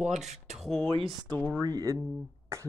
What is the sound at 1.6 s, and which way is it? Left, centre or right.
Speech, right.